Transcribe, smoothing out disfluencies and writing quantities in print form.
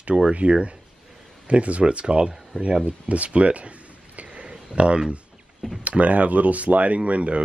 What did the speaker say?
Door here. I think that's what it's called, where you have the split. I'm going to have little sliding windows.